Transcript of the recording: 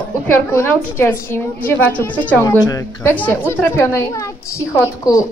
Upiorku nauczycielskim, Ziewaczu przeciągłym, Beksie utrapionej, Chichotku.